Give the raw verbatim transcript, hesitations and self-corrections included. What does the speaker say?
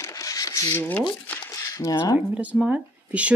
So, Ja. zeigen wir das mal. Wie schön.